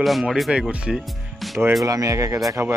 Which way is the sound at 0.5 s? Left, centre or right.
Centre.